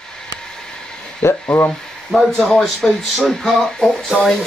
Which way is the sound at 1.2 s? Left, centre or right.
Left.